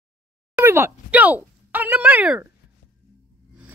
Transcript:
Everyone, go! I'm the mayor!